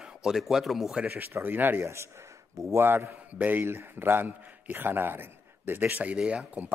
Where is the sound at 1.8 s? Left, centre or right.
Right.